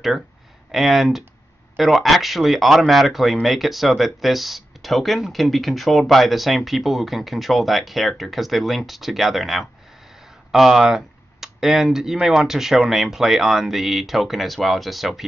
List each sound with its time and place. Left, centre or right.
0.7 s speech: centre